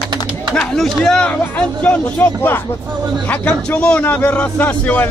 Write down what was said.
نحن جياع وأنتم شبع، حكمتمونا بالرصاص.